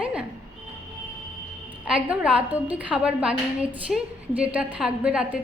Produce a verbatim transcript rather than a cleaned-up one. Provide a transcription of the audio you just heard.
তাই না? একদম রাত অবধি খাবার বানিয়ে নিচ্ছি, যেটা থাকবে রাতে।